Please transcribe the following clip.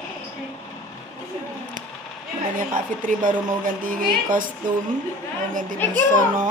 Modelnya Kak Fitri baru mau ganti kostum, mau ganti busana.